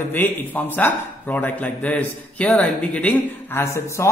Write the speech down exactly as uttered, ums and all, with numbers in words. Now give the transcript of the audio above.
Way it forms a product like this. Here I will be getting acid salt.